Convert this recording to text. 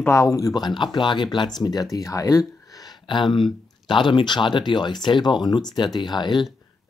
Vereinbarung über einen Ablageplatz mit der DHL. Damit schadet ihr euch selber und nutzt der DHL.